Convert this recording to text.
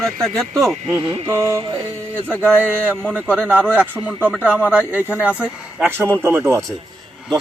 একটা ঘের তো, তো এ জায়গায় মনে করেন আরো 100 মণ টমেটো আমার এইখানে আছে। 100 মণ টমেটো আছে।